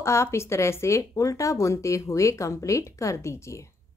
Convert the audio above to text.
आप इस तरह से उल्टा बुनते हुए कंप्लीट कर दीजिए।